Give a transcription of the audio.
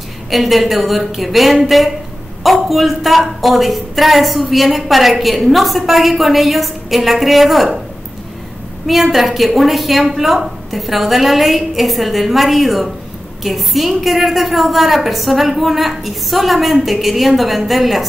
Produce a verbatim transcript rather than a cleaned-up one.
El del deudor que vende, oculta o distrae sus bienes para que no se pague con ellos el acreedor. Mientras que un ejemplo de fraude a la ley es el del marido, que sin querer defraudar a persona alguna y solamente queriendo venderle a